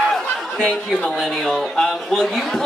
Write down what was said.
Thank you, Millennial. Will you